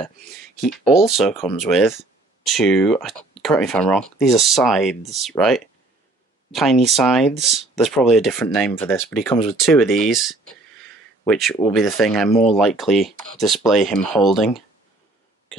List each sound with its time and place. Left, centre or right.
0.6 s speech: centre
9.3 s speech: centre
9.6 s speech: centre